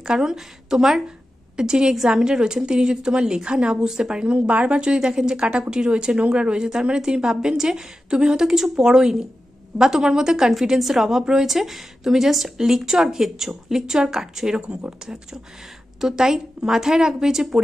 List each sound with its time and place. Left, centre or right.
0.0 s a woman's voice: centre